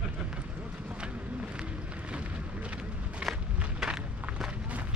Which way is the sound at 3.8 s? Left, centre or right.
Centre.